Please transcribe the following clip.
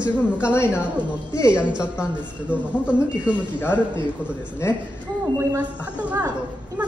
自分向かないなと思ってやめちゃったんですけど、本当向き不向きがあるっていうことですね。そう思います。あとは今。